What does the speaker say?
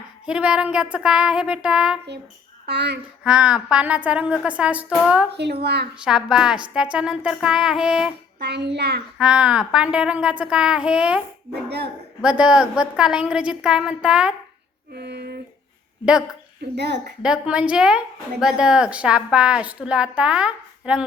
हिरव्या रंगाचं काय आहे बेटा? हे पान. हा, पानाचा रंग कसा असतो? हिरवा. शाबाश. त्याच्यानंतर काय आहे? पानला. हा, पांढऱ्या रंगाचं काय आहे? बदक. बदक. बदकाला इंग्रजीत काय म्हणतात? Duck. Duck. Duck म्हणजे बदक. शाबाश. तुला आता रंग.